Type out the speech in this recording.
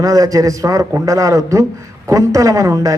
విశ్వనాథాచార్య స్వామి కుండలాలొద్దు, కుంతలమని ఉండాలి.